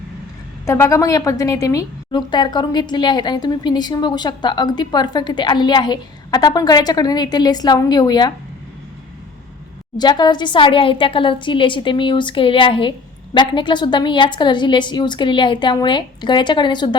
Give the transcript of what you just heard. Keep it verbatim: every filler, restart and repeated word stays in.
तर बघा मग या पद्धतीने इथे मी लुक तयार करून घेतलेले आहेत आणि तुम्ही फिनिशिंग बघू शकता, अगदी परफेक्ट इथे आलेली आहे. आता आपण गळ्याच्या कडेने इथे लेस लावून घेऊया. ज्या कलरची साडी आहे त्या कलरची लेस इथे मी यूज केलेली आहे. बॅकनेकला सुद्धा मी याच कलरची लेस यूज केलेली आहे, त्यामुळे गळ्याच्या कडेने सुद्धा.